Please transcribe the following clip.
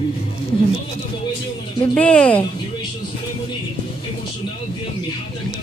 Bebe.